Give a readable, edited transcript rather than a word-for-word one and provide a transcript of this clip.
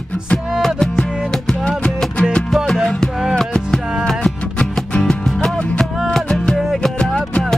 17 and coming clean for the first time. I finally figured out my